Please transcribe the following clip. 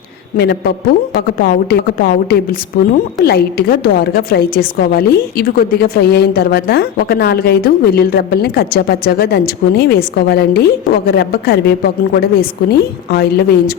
మినపప్పు ఒక పావు table spoon light గా దోరగా ఫ్రై చేసుకోవాలి. ఇవి కొద్దిగా ఫ్రై అయిన తర్వాత ఒక 4-5 వెల్లుల్లి రెబ్బల్ని కచ్చా పచ్చాగా దంచుకుని వేసుకోవాలండి. ఒక రెబ్బ కరివేపాకును కూడా వేసుకుని ఆయిల్లో వేయించుకోవాలి.